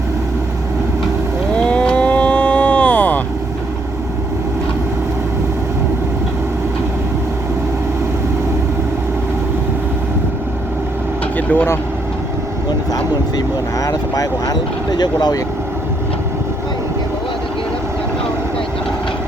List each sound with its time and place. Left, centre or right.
1.5 s cattle: centre
11.3 s vehicle: left
12.9 s vehicle: left